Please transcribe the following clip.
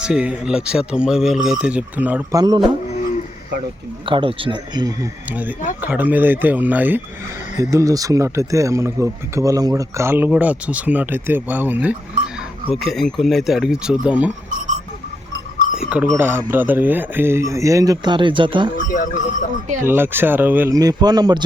1,90,000గా అయితే చెప్తున్నాడు. పనులునా? కాడ వచ్చినాయి. అది కాడ మీద అయితే ఉన్నాయి. ఎద్దులు చూసుకున్నట్టయితే మనకు పిక్కబలం కూడా, కాళ్ళు కూడా చూసుకున్నట్టయితే బాగుంది. ఓకే, ఇంకొన్ని అయితే అడిగి చూద్దాము. ఇక్కడ కూడా బ్రదర్ ఏం చెప్తున్నారు ఈ జత? 1,60,000. మీ ఫోన్ నెంబర్?